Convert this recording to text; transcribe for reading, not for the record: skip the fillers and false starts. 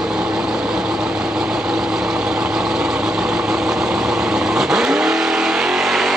(no speech)